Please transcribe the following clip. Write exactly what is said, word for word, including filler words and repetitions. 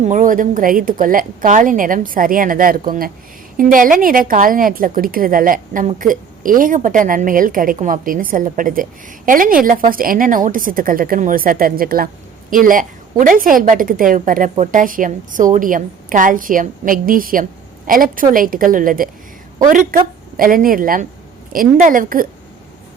முழுவதும் கிரகித்து கொள்ள காலை நேரம் சரியானதாக இருக்குங்க. இந்த இளநீரை காலை நேரத்தில் குடிக்கிறதால நமக்கு ஏகப்பட்ட நன்மைகள் கிடைக்கும் அப்படின்னு சொல்லப்படுது. இளநீரில் ஃபர்ஸ்ட் என்னென்ன ஊட்டச்சத்துக்கள் இருக்குன்னு முழுசாக தெரிஞ்சுக்கலாம். இதில் உடல் செயல்பாட்டுக்கு தேவைப்படுற potassium, sodium, calcium, magnesium, எலக்ட்ரோலைட்டுகள் உள்ளது. ஒரு கப் இளநீரில் எந்த அளவுக்கு